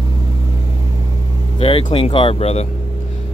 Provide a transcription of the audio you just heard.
Very clean car, brother.